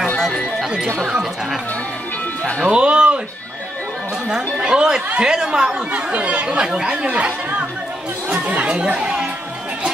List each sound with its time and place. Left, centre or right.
0.9 s speech: centre
2.6 s music: centre
4.3 s speech: centre